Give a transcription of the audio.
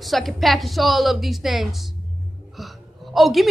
So I can package all of these things. Oh, give me.